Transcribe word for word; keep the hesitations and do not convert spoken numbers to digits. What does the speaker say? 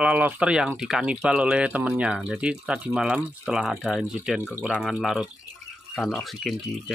Lobster yang dikanibal oleh temennya. Jadi tadi malam setelah ada insiden kekurangan larutan oksigen di